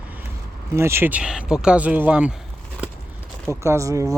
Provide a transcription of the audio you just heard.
Значить, показую вам.